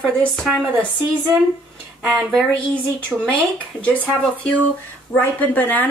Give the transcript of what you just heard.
For this time of the season, and very easy to make. Just have a few ripened bananas.